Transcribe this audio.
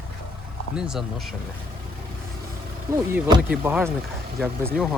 Не заношене. Ну і великий багажник, як без нього.